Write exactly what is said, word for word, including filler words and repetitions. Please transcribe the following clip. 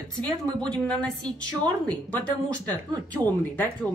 Цвет мы будем наносить черный, потому что, ну, темный, да, темный.